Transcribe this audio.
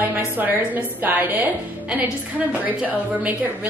My sweater is Missguided, and I just kind of draped it over, make it really